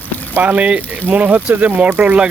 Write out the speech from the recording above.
পানি মনে হচ্ছে যে মোটর।